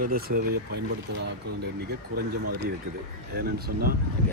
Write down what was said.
சேவையை பயன்படுத்துகிற ஆட்கள் எண்ணிக்கை குறைஞ்ச மாதிரி இருக்குது. ஏன்னு சொன்னால்.